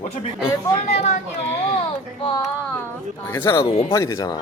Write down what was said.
어차피 애벌레라니요, 오빠. 아, 괜찮아, 너 원판이 되잖아.